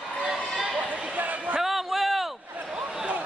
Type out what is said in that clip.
Come on, Will!